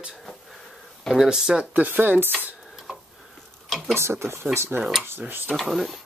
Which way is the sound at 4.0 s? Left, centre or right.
Right.